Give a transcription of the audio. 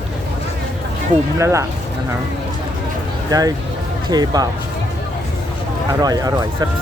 คุ้มแล้วล่ะนะฮะ ได้เคบับ อร่อยอร่อยแ